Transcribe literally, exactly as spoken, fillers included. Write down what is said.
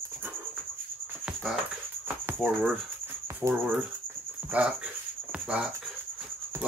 Back, forward, forward, back, back.